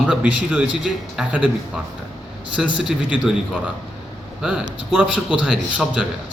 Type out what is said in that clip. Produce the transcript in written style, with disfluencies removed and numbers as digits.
আমরা বেশি রয়েছি যে একাডেমিক পার্টটা, সেন্সিটিভিটি তৈরি করা। হ্যাঁ, করাপশন কোথায় নেই, সব জায়গায় আছে।